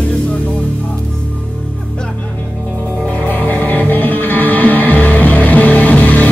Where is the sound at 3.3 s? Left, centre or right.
Left.